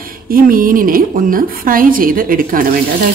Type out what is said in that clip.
ഈ മീനിനെ ഒന്ന് ഫ്രൈ ചെയ്ത് എടുക്കുകയാണ് വേണ്ടത്. അതായത്